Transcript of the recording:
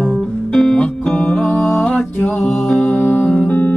Τα κοράκια.